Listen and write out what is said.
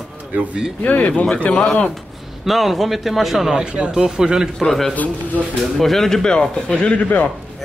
Eu vi. E aí, vou meter mais uma... Não, não vou meter marcha não, tio. Eu tô fugindo de projeto. Fugindo de BO, tô fugindo de BO.